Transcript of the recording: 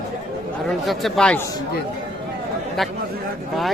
আর উনি চাচ্ছে 22। জি।